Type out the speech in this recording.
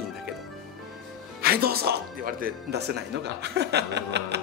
いんだけど、はいどうぞって言われて出せないのが。